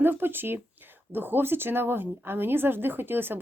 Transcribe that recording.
Не в печі, в духовці чи на вогні. А мені завжди хотілося.